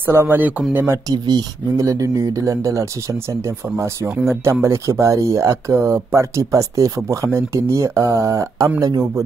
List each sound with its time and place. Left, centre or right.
0.0 s speech: right
1.0 s speech: right
1.8 s speech: right